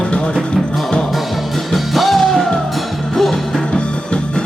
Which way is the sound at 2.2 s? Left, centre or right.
Centre.